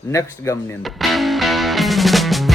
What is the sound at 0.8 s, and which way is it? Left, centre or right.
Music, centre.